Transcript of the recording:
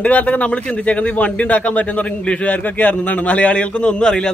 പണ്ട് കാലത്തൊക്കെ നമ്മൾ ചിന്തിച്ചേക്കുന്നത് ഈ വണ്ടി ഉണ്ടാക്കാൻ പറ്റുന്ന ഇംഗ്ലീഷുകാർക്കൊക്കെ ആയിരുന്നതാണ്, മലയാളികൾക്കൊന്നും ഒന്നും അറിയില്ല.